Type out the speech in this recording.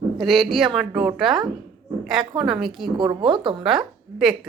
Ready আমার ডোটা। এখন আমি কি করব তোমরা দেখতে।